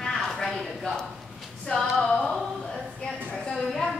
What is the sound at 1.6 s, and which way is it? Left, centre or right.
Female singing, centre.